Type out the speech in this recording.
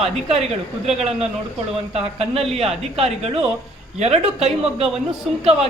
ಅಧಿಕಾರಿಗಳು, ಕುದುರೆಗಳನ್ನು ನೋಡಿಕೊಳ್ಳುವಂತಹ ಕನ್ನಲ್ಲಿಯ ಅಧಿಕಾರಿಗಳು ಎರಡು ಕೈಮಗ್ಗವನ್ನು ಸುಂಕವಾಗಿ.